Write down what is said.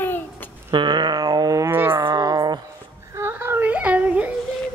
How are we ever gonna do